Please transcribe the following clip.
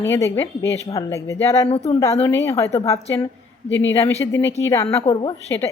বানিয়ে দেখবেন, বেশ ভালো লাগবে। যারা নতুন রাঁধুনি হয়তো ভাবছেন যে নিরামিষের দিনে কী রান্না করব, সেটা।